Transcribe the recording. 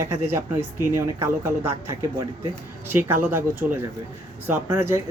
দেখা যায় যে আপনার স্কিনে অনেক কালো কালো দাগ থাকে বডিতে, সেই কালো দাগও চলে যাবে। সো আপনারা যে